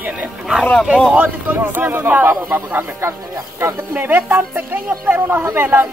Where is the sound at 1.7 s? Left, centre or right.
Right.